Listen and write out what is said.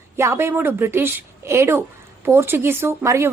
53 British, 7 Portuguese మరియు.